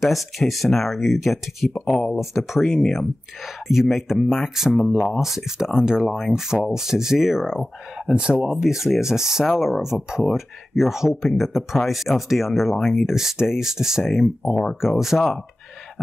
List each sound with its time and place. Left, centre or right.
0.0 s speech: centre
1.9 s speech: centre
2.1 s speech: centre
8.1 s speech: right
8.5 s speech: centre
13.0 s speech: centre
14.4 s speech: centre
14.8 s speech: centre